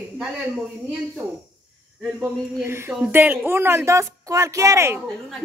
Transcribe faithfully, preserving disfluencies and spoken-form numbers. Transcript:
Dale el movimiento. El movimiento. Del uno al dos, ¿cuál quiere?